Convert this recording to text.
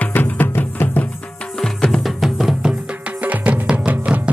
(no speech)